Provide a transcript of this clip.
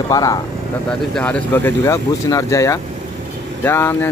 Jepara. Dan tadi sudah ada sebagai juga bus Sinarjaya. Dan yang